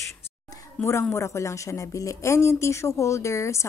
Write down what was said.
Murang-mura ko lang siya nabili. And yung tissue holder sa